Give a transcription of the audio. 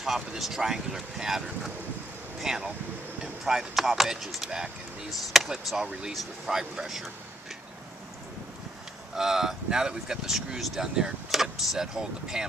Top of this triangular panel and pry the top edges back, and these clips all release with pry pressure. Now that we've got the screws done, there are clips that hold the panel.